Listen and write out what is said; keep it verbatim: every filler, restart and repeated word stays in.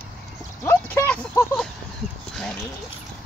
Oh, careful! Ready?